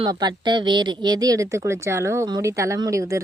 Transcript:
நம்ம பட்டை வேர் எது எடுத்து குளித்தாலும் முடி தலைமுடி உதிர்.